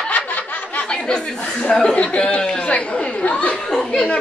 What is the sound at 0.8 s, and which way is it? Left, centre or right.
Speech, left.